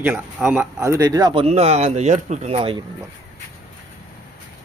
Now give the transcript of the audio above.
ஆமாம், அது ரைட்டு. அப்போ இன்னும் அந்த ஏர் ஃபில்டர் நான் வாங்கிட்டு.